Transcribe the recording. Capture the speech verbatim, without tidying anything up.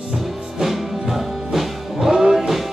Sixteen.